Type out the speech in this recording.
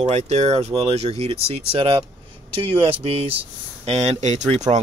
Right there, as well as your heated seat setup, two USBs, and a three-prong.